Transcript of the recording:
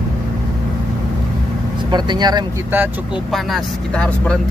Sepertinya rem kita cukup panas, kita harus berhenti.